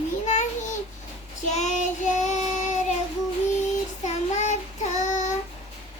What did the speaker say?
नाही. जय जय रघुवीर समर्थ.